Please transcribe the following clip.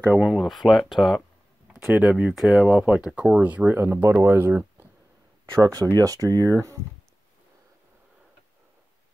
I went with a flat top KW cab off like the Coors on the Budweiser trucks of yesteryear.